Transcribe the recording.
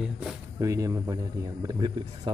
Video में बने रहिए।